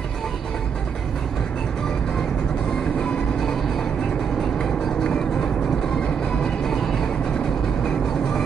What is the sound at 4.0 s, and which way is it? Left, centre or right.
Vehicle, centre.